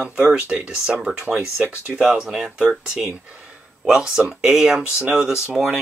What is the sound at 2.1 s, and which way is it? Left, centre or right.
Speech, centre.